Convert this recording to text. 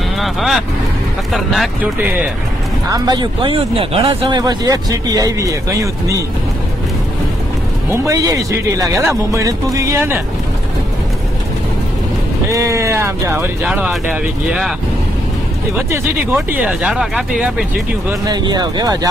હા, ખતરનાક ચોટી. આમ બાજુ કયું જ ને, ઘણા સમય પછી એક સિટી આવી છે, કયું જ નહીં. મુંબઈ જેવી સિટી લાગે. મુંબઈ નથી પૂગી ગયા ને. એ આમ જા, વળી ઝાડવા આડે આવી ગયા. એ વચ્ચે સિટી ખોટી હે, ઝાડવા કાપી કાપીને સિટી ઘર ગયા. કેવા.